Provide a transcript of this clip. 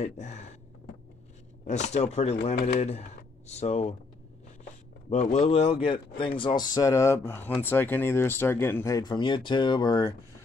That's still pretty limited. So, but we will get things all set up once I can either start getting paid from YouTube or